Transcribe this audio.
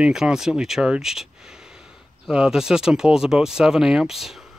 Being constantly charged. The system pulls about 7 amps.